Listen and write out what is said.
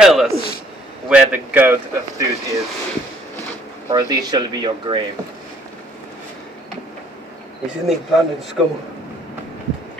Tell us where the goat of Thude is, or this shall be your grave. He's in the abandoned school.